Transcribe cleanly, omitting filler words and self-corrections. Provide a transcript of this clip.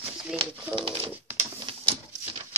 It's really cool.